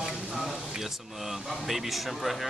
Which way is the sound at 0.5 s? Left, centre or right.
Centre.